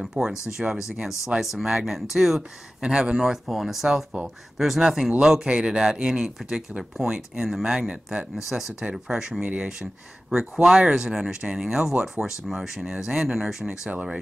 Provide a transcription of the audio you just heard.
Important, since you obviously can't slice a magnet in two and have a north pole and a south pole. There's nothing located at any particular point in the magnet that necessitated pressure mediation requires an understanding of what forced motion is and inertia and acceleration.